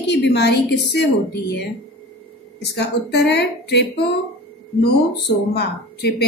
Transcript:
की बीमारी किससे होती है? इसका उत्तर है ट्रिपैनोसोमा।